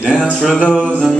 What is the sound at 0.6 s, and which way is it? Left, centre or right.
Music, centre.